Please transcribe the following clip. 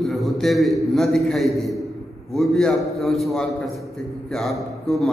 होते हुए न दिखाई दे, वो भी आप सवाल कर सकते हैं, क्योंकि आपको।